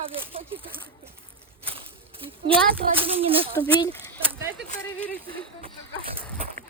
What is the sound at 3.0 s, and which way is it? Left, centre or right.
Speech, centre.